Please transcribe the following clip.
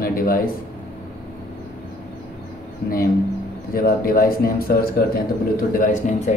Device name. तो जब आप device name search करते हैं तो Bluetooth device name.